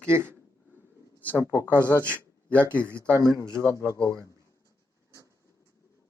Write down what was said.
Chcę pokazać, jakich witamin używam dla gołębi.